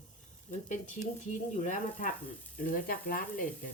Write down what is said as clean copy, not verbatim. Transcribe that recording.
มันเป็นชิ้นๆอยู่แล้วมาทำเหลือจากร้านเลด.